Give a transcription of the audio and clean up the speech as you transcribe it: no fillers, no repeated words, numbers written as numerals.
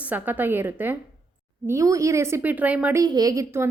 ಸಖತ್ತಾಗೇ ಇರುತ್ತೆ. ನೀವು ಈ ರೆಸಿಪಿ ಟ್ರೈ ಮಾಡಿ ಹೇಗಿತ್ತು ಅಂತ.